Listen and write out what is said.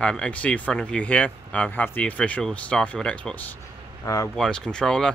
You can see in front of you here, I have the official Starfield Xbox wireless controller.